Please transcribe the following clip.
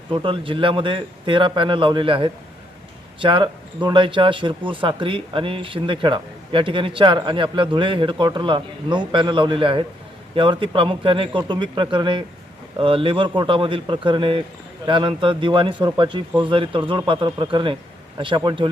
Total जिल्ह्यामध्ये 13 panel लावलेले आहेत. 4 दोंडाईचा, शिरपूर, साक्री आणि शिंदखेडा या ठिकाणी 4 आणि आपल्या धुळे हेडक्वार्टरला 9 पॅनल लावलेले आहेत. यावरती प्रामुख्याने कौटुंबिक प्रकरणे, लेबर कोर्टामधील प्रकरणे, त्यानंतर दिवाणी स्वरूपाची फौजदारी तडजोड पात्र प्रकरणे अशी आपण ठेवली.